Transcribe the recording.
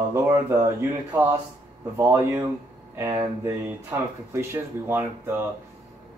Lower the unit cost, the volume, and the time of completion. We wanted the